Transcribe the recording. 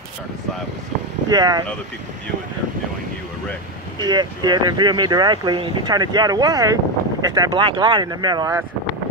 Turn it sideways so when other people view it, they're viewing you erect. Yeah, they view me directly. And if you turn it the other way, it's that black line in the middle. That's